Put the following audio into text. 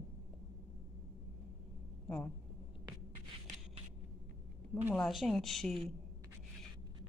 Ó. Vamos lá, gente.